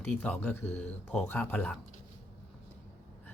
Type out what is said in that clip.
ที่สองก็คือโภคะพลัง